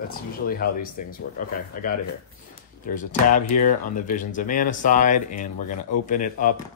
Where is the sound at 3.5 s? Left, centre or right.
Centre.